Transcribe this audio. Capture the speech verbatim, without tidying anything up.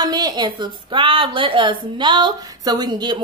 Comment and subscribe. Let us know so we can get more.